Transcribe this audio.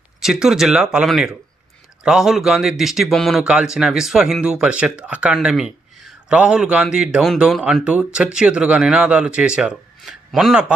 చిత్తూరు జిల్లా పలమనేరు రాహుల్ గాంధీ దిష్టి బొమ్మను కాల్చిన విశ్వ Hindu Parishad academy Rahul Gandhi down down అంటూ చర్చి ఎదురుగా నినాదాలు చేశారు. మొన్న.